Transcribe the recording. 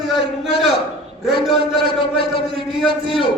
గారి ముంగట 299 టీఎంసీలు.